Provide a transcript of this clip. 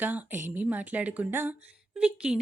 ఏమీ మాట్లాడకుండా విక్కీని.